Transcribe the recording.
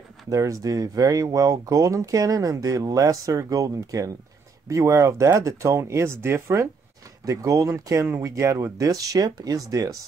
There's the very well golden cannon and the lesser golden cannon. Beware of that, the tone is different. The golden cannon we get with this ship is this.